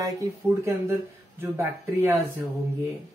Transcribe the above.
है कि फूड के अंदर जो बैक्टीरियाज होंगे।